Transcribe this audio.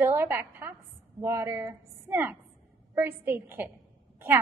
Fill our backpacks, water, snacks, first aid kit,